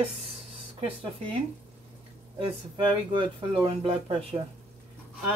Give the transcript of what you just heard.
This Christophene is very good for lowering blood pressure.